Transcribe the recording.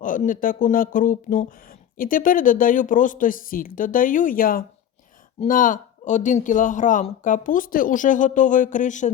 не таку на крупну. І тепер додаю просто сіль. Додаю я на 1 кг капусти уже готової кришеної.